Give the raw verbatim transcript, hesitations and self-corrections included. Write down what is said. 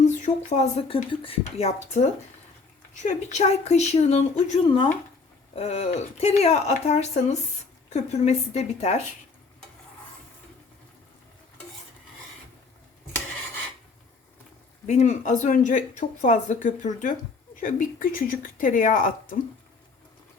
Çok fazla köpük yaptı. Şöyle bir çay kaşığının ucuna e, tereyağı atarsanız köpürmesi de biter. Benim az önce çok fazla köpürdü. Şöyle bir küçücük tereyağı attım.